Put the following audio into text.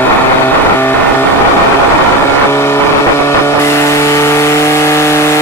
(no speech)